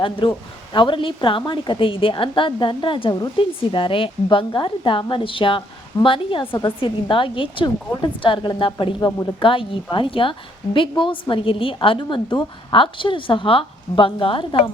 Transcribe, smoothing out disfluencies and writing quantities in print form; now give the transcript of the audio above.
ಅಂದ್ರು. ಅವರಲ್ಲಿ ಪ್ರಾಮಾಣಿಕತೆ ಇದೆ ಅಂತ ಧನ್ರಾಜ್ ಅವರು ತಿಳಿಸಿದ್ದಾರೆ. ಬಂಗಾರದ ಮನುಷ್ಯ. ಮನೆಯ ಸದಸ್ಯರಿಂದ ಹೆಚ್ಚು ಗೋಲ್ಡನ್ ಸ್ಟಾರ್ಗಳನ್ನ ಪಡೆಯುವ ಮೂಲಕ ಈ ಬಾರಿಯ ಬಿಗ್ ಬಾಸ್ ಮನೆಯಲ್ಲಿ ಹನುಮಂತು ಅಕ್ಷರಶಃ ಬಂಗಾರದ.